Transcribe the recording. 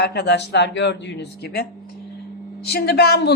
Arkadaşlar, gördüğünüz gibi. Şimdi ben bunu